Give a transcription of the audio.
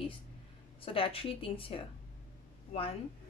So there are three things here. One,